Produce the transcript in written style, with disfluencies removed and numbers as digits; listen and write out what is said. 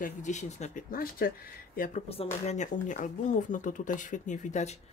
Jak 10 na 15. I a propos zamawiania u mnie albumów, no to tutaj świetnie widać.